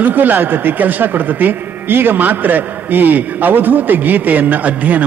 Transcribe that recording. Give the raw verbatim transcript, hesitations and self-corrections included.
ಅನುಕೂಲ ಆಗ್ತತಿ, ಕೆಲಸ ಕೊಡ್ತತಿ. ಈಗ ಮಾತ್ರ ಈ ಅವಧೂತ ಗೀತೆಯನ್ನ ಅಧ್ಯಯನ.